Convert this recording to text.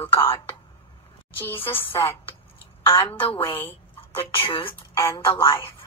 God. Jesus said, "I'm the way, the truth, and the life."